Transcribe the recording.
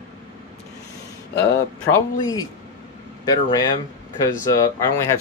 Probably better RAM, because I only have